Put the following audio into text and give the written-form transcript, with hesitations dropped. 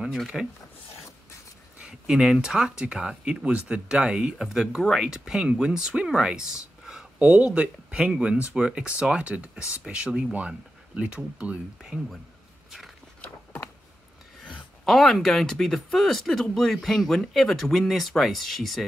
You okay? In Antarctica, it was the day of the Great Penguin Swim Race. All the penguins were excited, especially one little blue penguin. "I'm going to be the first little blue penguin ever to win this race," she said.